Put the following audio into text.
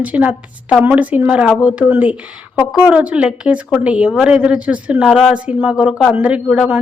నా తమ్ముడు సినిమా రాబోతుంది. ఒక్కో రోజు లెక్కేసుకోండి, ఎవరు ఎదురు చూస్తున్నారో ఆ సినిమా కొరకు అందరికి కూడా.